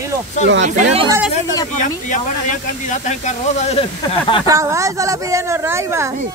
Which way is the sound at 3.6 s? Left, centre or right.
Left.